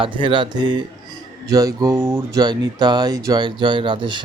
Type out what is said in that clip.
Radhe Radhe, Joy Gour, Joy Nitai, Joy Joy Radhe.